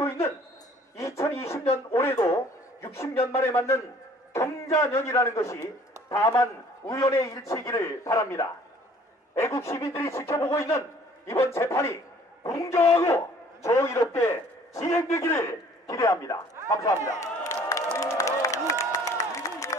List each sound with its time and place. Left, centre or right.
0.9 s a man's voice: left
2.1 s a man's voice: left
17.9 s crowd: left
18.7 s a sound: left